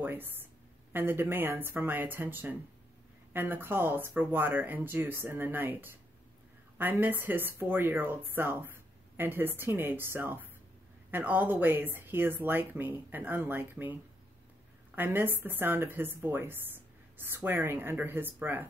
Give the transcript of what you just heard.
Voice, and the demands for my attention, and the calls for water and juice in the night. I miss his 4-year-old self and his teenage self, and all the ways he is like me and unlike me. I miss the sound of his voice, swearing under his breath.